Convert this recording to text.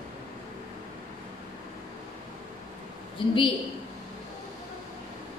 Junbi.